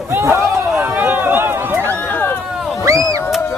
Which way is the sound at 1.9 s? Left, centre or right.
Left.